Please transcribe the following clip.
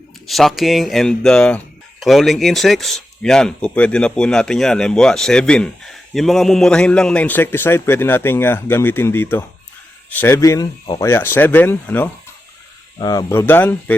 Sucking and crawling insects, yan, po pwede na po natin yan. Halimbawa, 7. Yung mga mumurahin lang na insecticide, pwede natin gamitin dito. 7 o kaya 7, ano? Brodan, pwede.